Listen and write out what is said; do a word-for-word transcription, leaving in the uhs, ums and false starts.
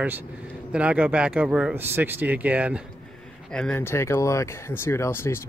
Then I'll go back over it with sixty again and then take a look and see what else needs to